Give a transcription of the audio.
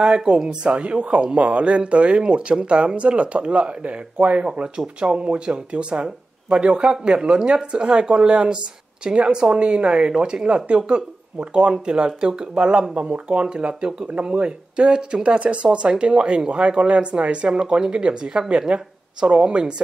Hai cùng sở hữu khẩu mở lên tới 1.8, rất là thuận lợi để quay hoặc là chụp trong môi trường thiếu sáng. Và điều khác biệt lớn nhất giữa hai con lens chính hãng Sony này đó chính là tiêu cự. Một con thì là tiêu cự 35 và một con thì là tiêu cự 50. Trước hết chúng ta sẽ so sánh cái ngoại hình của hai con lens này xem nó có những cái điểm gì khác biệt nhé. Sau đó mình sẽ